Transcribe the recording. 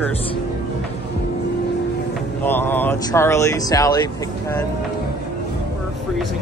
Oh, Charlie, Sally, Pigpen. We're freezing.